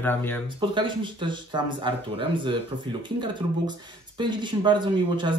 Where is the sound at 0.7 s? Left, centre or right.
Centre.